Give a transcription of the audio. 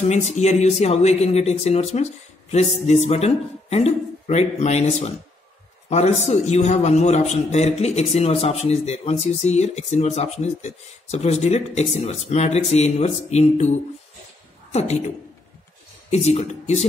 Means here you see how I can get x inverse means press this button and write -1, or else you have one more option, directly x inverse option is there. Once you see here x inverse option is there, so press delete, x inverse matrix A inverse into 32 is equal to, you see.